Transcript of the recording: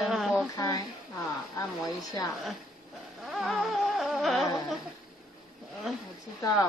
拨开啊，按摩一下。啊，我知道。